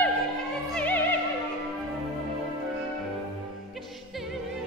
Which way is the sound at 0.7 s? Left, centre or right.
Centre.